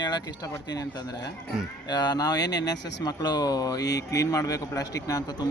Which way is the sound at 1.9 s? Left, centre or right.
Left.